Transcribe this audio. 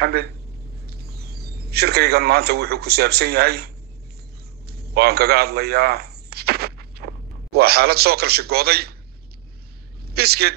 Maxamed. Shirkaygan maanta wuxuu ku saabsan yahay oo aan kaga hadlayaa waa xaalad soo kalshigooday iskeed.